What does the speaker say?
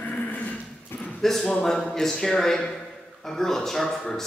This woman is carrying a girl at Sharpsburg.